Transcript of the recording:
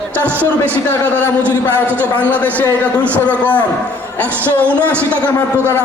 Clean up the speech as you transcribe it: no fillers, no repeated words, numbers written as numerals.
400-র বেশি টাকা তারা মজুরি পায়, অথচ বাংলাদেশে এটা 200-রও কম, 179 টাকা মাত্র তারা।